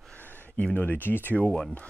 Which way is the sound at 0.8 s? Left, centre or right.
Left.